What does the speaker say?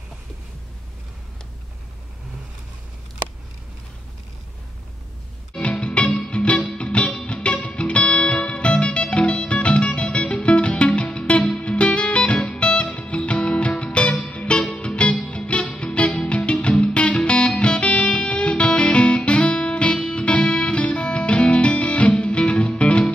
(no speech)